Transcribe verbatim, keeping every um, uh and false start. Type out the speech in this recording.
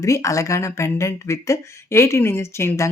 அழகான pendant with eighteen inches chain தாங்க.